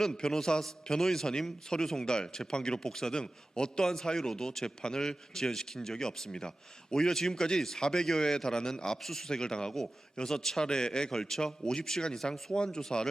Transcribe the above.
변호인 선임, 서류 송달, 재판기록 복사 등 어떠한 사유로도 재판을 지연시킨 적이 없습니다. 오히려 지금까지 400여 회에 달하는 압수수색을 당하고 6차례에 걸쳐 50시간 이상 소환 조사를